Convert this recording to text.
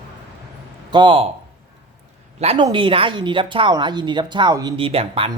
ก็ ร้านดวงดีนะ ยินดีรับเช่านะ ยินดีรับเช่า ยินดีแบ่งปัน